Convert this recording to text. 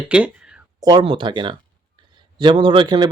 কর্ম থাকে না। যেমন ধরো এখানে।